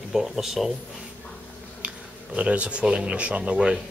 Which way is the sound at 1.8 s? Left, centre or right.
Right.